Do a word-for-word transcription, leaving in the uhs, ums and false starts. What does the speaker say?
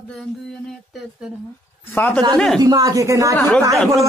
सात जने। दिमाग के ना। रुक जा, रुक।